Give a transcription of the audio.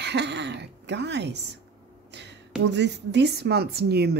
Guys, well, this month's new